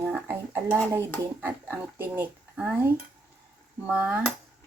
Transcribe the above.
Ay alalay din at ang tinik ay.